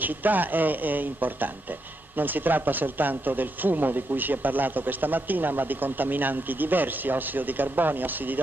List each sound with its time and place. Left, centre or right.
0.0 s speech: right